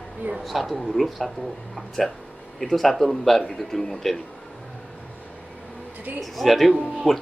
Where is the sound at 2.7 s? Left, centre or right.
Centre.